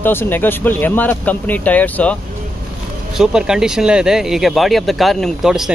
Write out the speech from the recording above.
Thousand negotiable. MRF company tyres, super ಕಂಡೀಷನ್ಲೇ ಇದೆ. ಈಗ body of the car ನಿಮ್ಗೆ ತೋರಿಸ್ತೇನೆ.